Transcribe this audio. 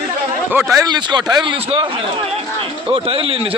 ఓ టైర్లు తీసుకో, టైర్లు తీసుకో, ఓ టైర్లు.